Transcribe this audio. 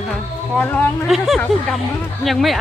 ขอร้องนะเจ้าสาวกูดำมาก ยังไม่